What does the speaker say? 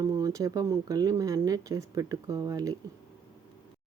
చేప ముక్కల్ని మ్యారినేట్ చేసి పెట్టుకోవాలి.